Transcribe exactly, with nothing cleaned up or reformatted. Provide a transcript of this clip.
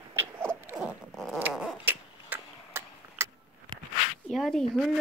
Ja, die Hunde.